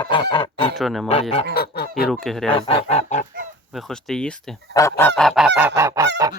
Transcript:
Нічого немає. І руки грязні. Ви хочете їсти?